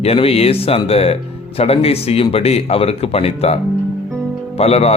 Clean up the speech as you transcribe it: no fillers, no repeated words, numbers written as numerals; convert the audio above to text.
எனவே இயேசு அந்த சடங்கை செய்யும்படி அவருக்கு பணித்தார். பலரால்.